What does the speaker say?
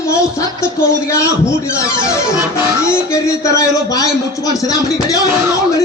ಸತ್ತ ಕೋದಿಗ ಹೂಟಿದ ಈ ಕೆರಿ ತರ ಇರೋ ಬಾಯಿ ಮುಚ್ಕೊಂಡು ಸದಾ ಮನಿ.